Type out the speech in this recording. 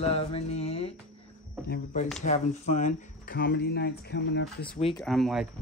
Loving it. Everybody's having fun. Comedy night's coming up this week. I'm like